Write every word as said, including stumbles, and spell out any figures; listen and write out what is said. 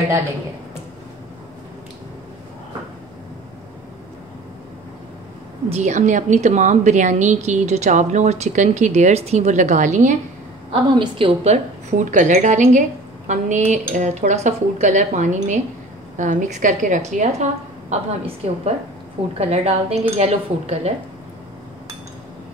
डालेंगे। जी हमने अपनी तमाम बिरयानी की जो चावलों और चिकन की लेयर्स थी वो लगा ली हैं। अब हम इसके ऊपर फूड कलर डालेंगे। हमने थोड़ा सा फूड कलर पानी में मिक्स करके रख लिया था। अब हम इसके ऊपर फूड कलर डाल देंगे, yellow food colour.